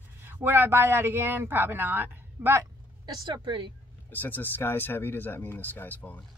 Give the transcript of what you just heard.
Would I buy that again? Probably not. But it's still pretty. Since the sky's heavy, does that mean the sky's falling?